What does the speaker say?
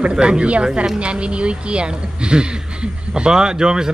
ഈ അവസരം ഞാൻ വിനിയോഗിക്കുകയാണ്. അപ്പൊ ജോമിസ്.